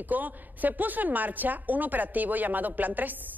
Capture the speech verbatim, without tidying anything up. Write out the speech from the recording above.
Se puso en marcha un operativo llamado Plan tres.